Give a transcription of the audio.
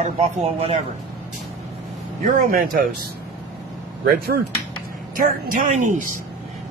Buffalo, whatever. Euro Mentos. Red fruit. Tartan Tinies.